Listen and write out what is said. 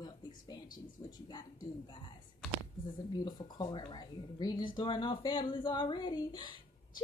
Wealth expansion is what you got to do, guys. This is a beautiful card right here. The reading is starting off fabulous already.